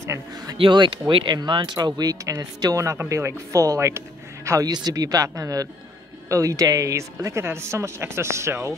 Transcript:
And you'll like wait a month or a week and it's still not gonna be like full like how it used to be back in the early days. Look at that, there's so much extra shelf.